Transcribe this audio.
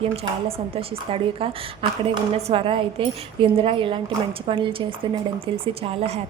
చాలా సంతోషిస్తాడు. ఇక అక్కడే ఉన్న స్వర అయితే ఇంద్ర ఇలాంటి మంచి పనులు చేస్తున్నాడని తెలిసి చాలా హ్యాపీ.